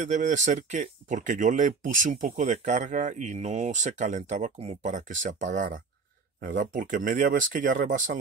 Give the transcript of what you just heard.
Debe de ser que, porque yo le puse un poco de carga y no se calentaba como para que se apagara, ¿verdad? Porque media vez que ya rebasan